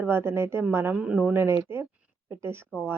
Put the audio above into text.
తర్వాతనైతే మనం నూనెనైతే పెట్టేసుకోవాలి.